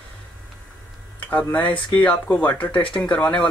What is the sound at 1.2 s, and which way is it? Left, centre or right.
Speech, left.